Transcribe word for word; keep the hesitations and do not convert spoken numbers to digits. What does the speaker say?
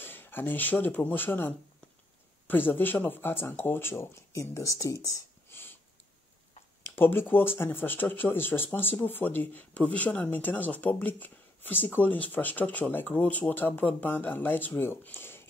And ensure the promotion and preservation of arts and culture in the state. Public Works and Infrastructure is responsible for the provision and maintenance of public physical infrastructure like roads, water, broadband, and light rail.